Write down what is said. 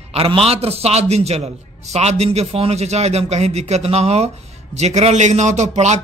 और मात्र 7 दिन चलल, 7 दिन के फोन हो चचा, एकदम कहीं दिक्कत ना हो। जेकरा लेना हो तो पड़ा।